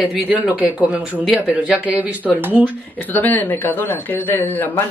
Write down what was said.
Vídeo en lo que comemos un día, pero ya que he visto el mousse, esto también es de Mercadona, que es de las manos.